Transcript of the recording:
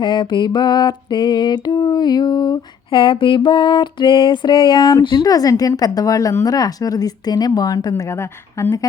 Happy birthday to you, happy birthday Shreyan. పుట్టినరోజు అంటే పెద్దవాళ్ళందరూ ఆశీర్వదిస్తేనే బాగుంటుంది కదా, అందుకని.